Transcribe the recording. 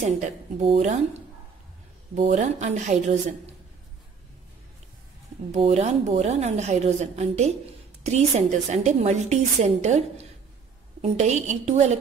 Center boron, boron and hydrogen, boron, boron and hydrogen అంటే 3 centres, అంటే multi centred ఉంటాయి. ఈ 2.